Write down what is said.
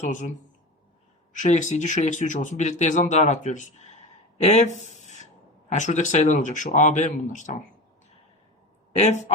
Olsun. Şu eksi 2, şu eksi 3 olsun. Birlikte yazalım, daha rahat görürüz. F, ha, şuradaki sayılar olacak. Şu A, B bunlar. Tamam. F.